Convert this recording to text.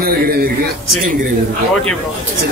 Gravy இருக்கு, chicken gravy இருக்கு. Okay bro.